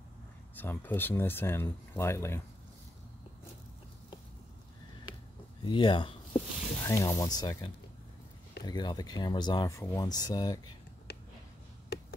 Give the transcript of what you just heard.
So I'm pushing this in lightly. Yeah, hang on one second. Gotta get all the cameras on for 1 sec.